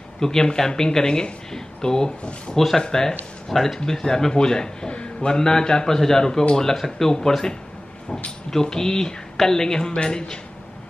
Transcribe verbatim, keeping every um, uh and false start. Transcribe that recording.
क्योंकि हम कैंपिंग करेंगे तो हो सकता है साढ़े छब्बीस हज़ार में हो जाए, वरना चार पाँच हज़ार रुपये और लग सकते हैं ऊपर से, जो कि कर लेंगे हम मैनेज।